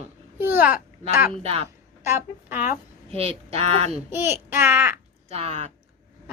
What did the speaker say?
เพื่อ ลำดับ ตับอับ เหตุการณ์ อีอา จาก